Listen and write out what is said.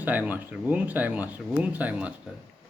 Sai master, Om Sai master, Om Sai master.